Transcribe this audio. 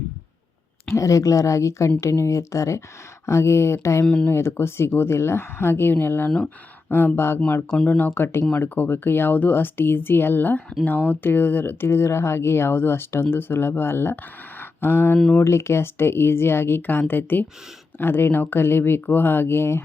ರೆಗ್ಯುಲರಾಗಿ ಕಂಟಿನ್ಯೂ ಇರ್ತಾರೆ. ಹಾಗೆ ಟೈಮನ್ನು ಎದಕ್ಕೂ ಸಿಗೋದಿಲ್ಲ. ಹಾಗೆ ಇವನ್ನೆಲ್ಲನೂ ಬಾಗ್ ಮಾಡಿಕೊಂಡು ನಾವು ಕಟ್ಟಿಂಗ್ ಮಾಡ್ಕೋಬೇಕು. ಯಾವುದು ಅಷ್ಟು ಈಸಿ ಅಲ್ಲ. ನಾವು ತಿಳಿದಿರೋ ಹಾಗೆ ಯಾವುದು ಅಷ್ಟೊಂದು ಸುಲಭ ಅಲ್ಲ. ನೋಡಲಿಕ್ಕೆ ಅಷ್ಟೇ ಈಸಿಯಾಗಿ ಕಾಣ್ತೈತಿ, ಆದರೆ ನಾವು ಕಲಿಬೇಕು. ಹಾಗೆ.